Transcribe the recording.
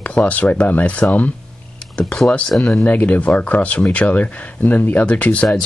Plus right by my thumb. The plus and the negative are across from each other, and then the other two sides.